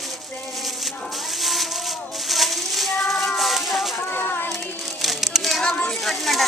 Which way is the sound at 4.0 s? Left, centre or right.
Left.